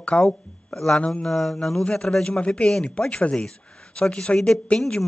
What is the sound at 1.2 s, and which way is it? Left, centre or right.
Speech, centre.